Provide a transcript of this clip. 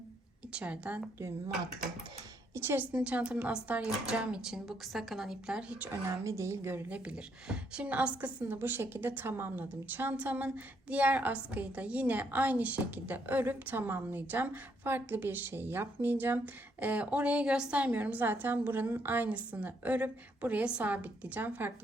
İçeriden düğümümü attım. İçerisinde çantamın astar yapacağım için bu kısa kalan ipler hiç önemli değil, görülebilir. Şimdi askısını da bu şekilde tamamladım. Çantamın diğer askıyı da yine aynı şekilde örüp tamamlayacağım. Farklı bir şey yapmayacağım. Oraya göstermiyorum. Zaten buranın aynısını örüp buraya sabitleyeceğim. Farklı